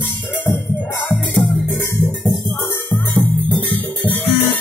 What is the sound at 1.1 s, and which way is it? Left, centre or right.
Music, centre.